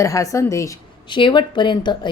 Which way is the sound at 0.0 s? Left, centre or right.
Centre.